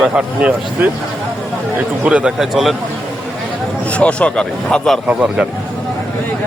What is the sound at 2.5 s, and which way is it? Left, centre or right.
Speech, centre.